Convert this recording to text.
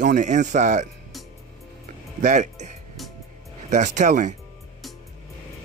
On the inside, that's telling.